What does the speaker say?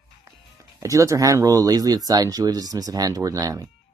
And she lets her hand roll lazily to the side and she waves a dismissive hand towards Naomi.